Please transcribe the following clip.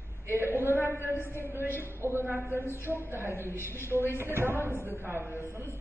Olanaklarınız, teknolojik olanaklarınız çok daha gelişmiş. Dolayısıyla daha hızlı kavruyorsunuz.